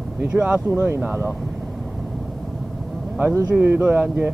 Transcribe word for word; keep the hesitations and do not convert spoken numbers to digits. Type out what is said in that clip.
你去阿树那里拿的哦，还是去瑞安街？